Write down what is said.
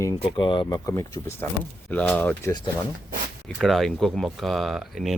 ఇంకొక మొక్క మీకు చూపిస్తాను. ఇలా వచ్చేస్తున్నాను. ఇక్కడ ఇంకొక మొక్క నేను.